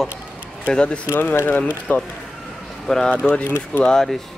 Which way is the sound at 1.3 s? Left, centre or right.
Left.